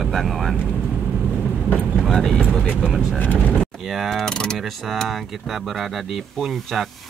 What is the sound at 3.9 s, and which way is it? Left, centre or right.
Speech, centre.